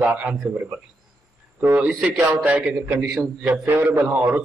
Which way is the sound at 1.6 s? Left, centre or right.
Right.